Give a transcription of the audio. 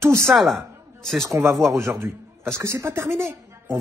Tout ça, là, c'est ce qu'on va voir aujourd'hui. Parce que c'est pas terminé. On